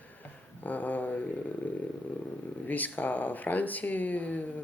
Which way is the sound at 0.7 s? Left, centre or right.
Left.